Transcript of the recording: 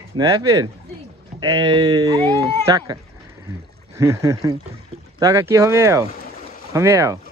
Né, filho? Sim. Ei, toca. Toca aqui, Romeu. Romeu.